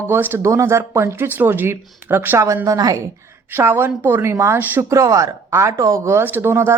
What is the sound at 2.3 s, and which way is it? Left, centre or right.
Speech, right.